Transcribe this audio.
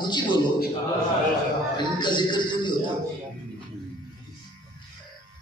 ऊंची बोलो, इनका जिक्र क्यों नहीं होता?